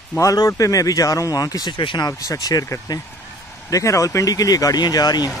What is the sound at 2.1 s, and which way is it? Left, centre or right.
Speech, left.